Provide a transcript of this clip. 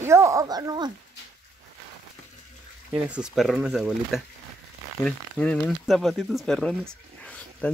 Yo no. Miren sus perrones, abuelita. Miren, miren, miren, zapatitos perrones. Están.